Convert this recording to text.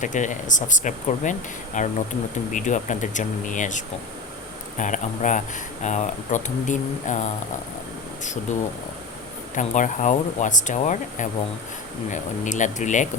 চ্যানেলটাকে সাবস্ক্রাইব করবেন, আর নতুন নতুন ভিডিও আপনাদের জন্য নিয়ে আসব। আর আমরা প্রথম দিন শুধু টাঙ্গুয়ার হাওর, ওয়াচ টাওয়ার এবং নীলাদ্রি লেক।